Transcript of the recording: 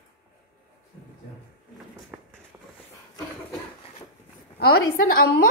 और इसन अम्म।